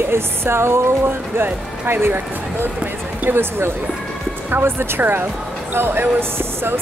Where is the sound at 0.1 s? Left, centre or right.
Right.